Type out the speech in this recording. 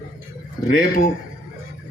రేపు.